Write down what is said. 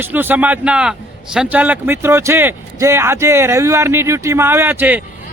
વિષ્ણુ સમાજના સંચાલક મિત્રો છે, જે આજે રવિવારની ડ્યુટીમાં આવ્યા છે.